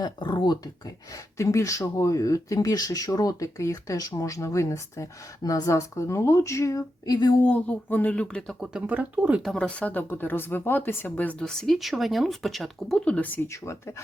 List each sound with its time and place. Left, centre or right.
0.0 s speech: left
1.4 s speech: left
3.1 s speech: left
4.1 s speech: left
5.4 s speech: left
5.6 s speech: left
7.4 s speech: left
8.1 s speech: centre
8.9 s speech: right
9.6 s speech: centre
11.4 s speech: centre
13.1 s speech: left
13.5 s speech: left